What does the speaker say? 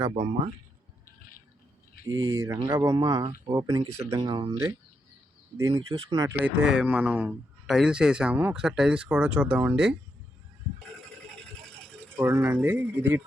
బొమ్మ. ఈ రంగా బొమ్మ ఓపెనింగ్ కి సిద్ధంగా ఉంది. దీనికి చూసుకున్నట్లయితే మనం టైల్స్ వేసాము. ఒకసారి టైల్స్ కూడా చూద్దామండి. చూడండి, ఇది.